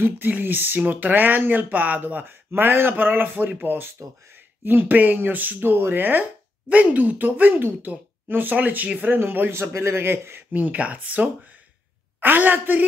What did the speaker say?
Duttilissimo, 3 anni al Padova, mai una parola fuori posto. Impegno, sudore, eh? Venduto, venduto. Non so le cifre, non voglio saperle perché mi incazzo. Alla